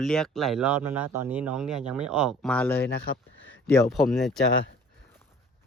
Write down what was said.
เรียกหลายรอบแล้วนะ ตอนนี้น้องเนี่ยยังไม่ออกมาเลยนะครับ เดี๋ยวผมเนี่ยจะ